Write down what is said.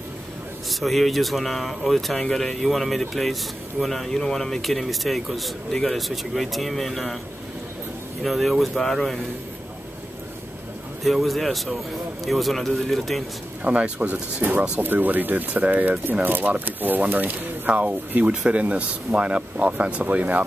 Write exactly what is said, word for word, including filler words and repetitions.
So here you just wanna all the time gotta you wanna make the plays. You wanna you don't wanna make any mistake 'cause they got a, such a great team, and uh, you know they always battle and they always there. So you always wanna do the little things. How nice was it to see Russell do what he did today? Uh, you know, a lot of people were wondering how he would fit in this lineup offensively, and the